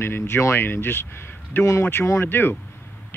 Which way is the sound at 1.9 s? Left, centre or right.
Left.